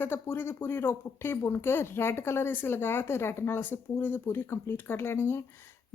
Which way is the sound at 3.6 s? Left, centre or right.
Left.